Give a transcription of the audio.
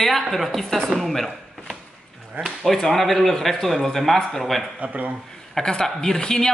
Pero aquí está su número. Hoy se van a ver el resto de los demás, pero bueno. Ah, perdón. Acá está Virginia.